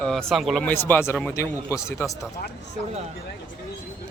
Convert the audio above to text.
सांगोला म्हैस बाजारामध्ये उपस्थित असतात.